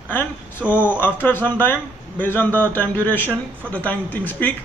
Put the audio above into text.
And so after some time, based on the time duration for the time ThingSpeak,